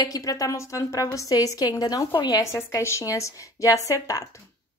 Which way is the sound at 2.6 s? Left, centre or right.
Left.